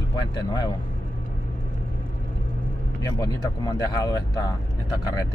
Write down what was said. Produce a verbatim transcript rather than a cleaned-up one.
El puente nuevo. Bien bonito como han dejado esta, esta carretera.